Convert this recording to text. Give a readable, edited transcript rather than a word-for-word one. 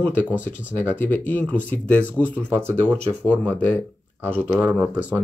Multe consecințe negative, inclusiv dezgustul față de orice formă de ajutorare unor persoane.